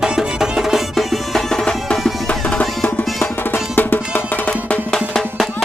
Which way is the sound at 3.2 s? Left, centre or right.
Left.